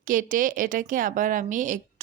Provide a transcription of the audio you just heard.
কেটে এটাকে আবার আমি একটু।